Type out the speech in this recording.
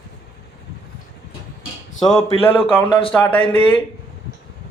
So పిల్లలు, count down start అయింది.